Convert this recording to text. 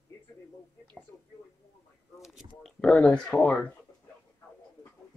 Very nice card.